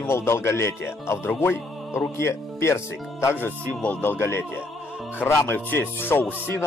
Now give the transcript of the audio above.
Долголетия, а в другой руке персик, также символ долголетия. Храмы в честь Шоусина.